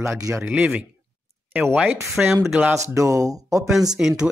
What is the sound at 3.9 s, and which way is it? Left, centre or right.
Speech, centre.